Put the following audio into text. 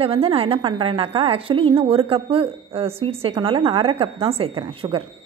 இதில் வந்து நான் என்ன பண்ணுறேன்னாக்கா, ஆக்சுவலி இன்னும் ஒரு கப்பு ஸ்வீட் சேர்க்கணும்ல, நான் அரை கப் தான் சேர்க்குறேன் சுகர்.